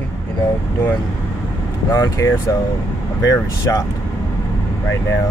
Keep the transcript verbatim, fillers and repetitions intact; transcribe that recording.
You know, doing lawn care. So I'm very shocked right now.